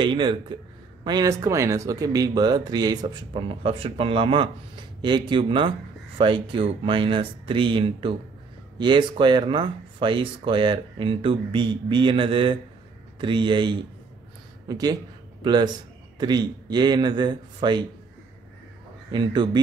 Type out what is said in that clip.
ஐன்னு இருக்குது. மைனஸ்க்கு minus. Okay, B பதிலாக 3i substitute பண்ணணும். சப்ஸ்டியூட் பண்ணலாமா? ஏ க்யூப்னா 5 cube minus 3 into a ஸ்கொயர்னா 5 square into b. B என்னது? 3i. Okay, plus 3 a என்னது? 5 into B.